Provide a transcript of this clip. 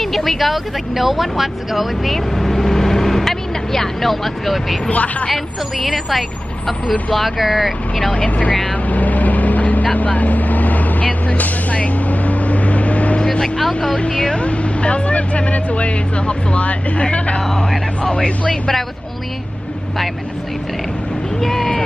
Can we go? Because like no one wants to go with me. I mean, yeah, no one wants to go with me. Wow. And Celine is like a food blogger, you know, Instagram, that bus. And so she was like, I'll go with you. I also live 10 minutes away, so it helps a lot. I know, and I'm always late, but I was only 5 minutes late today. Yay!